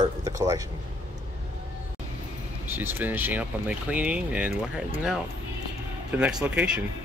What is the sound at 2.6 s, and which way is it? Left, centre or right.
Speech, centre.